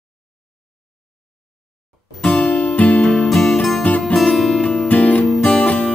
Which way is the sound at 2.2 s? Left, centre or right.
Left.